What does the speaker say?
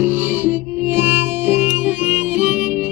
(no speech)